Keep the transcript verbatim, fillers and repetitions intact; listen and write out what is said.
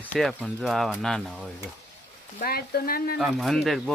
છે પણ જો આવા નાના હોય જો. બહાર તો નાના. આમ અંદર બહુ.